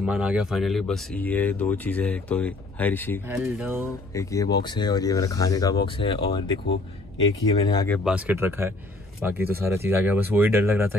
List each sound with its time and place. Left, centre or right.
0.0 s speech: centre
3.3 s speech: centre
3.8 s speech: centre
7.9 s speech: centre